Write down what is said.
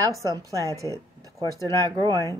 Have some planted. Of course, they're not growing.